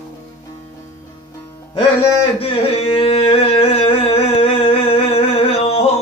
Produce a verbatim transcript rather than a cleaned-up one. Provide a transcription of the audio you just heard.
Hele.